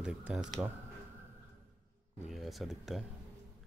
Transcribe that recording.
देखते हैं इसको, ये ऐसा दिखता है।